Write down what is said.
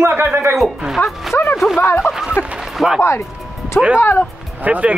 Akazanga iwo. Ah, sono thumbalo. Makwali. Thumbalo. 50.